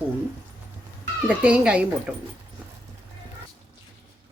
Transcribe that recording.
இந்த தேங்காயும் போட்டுடணும்.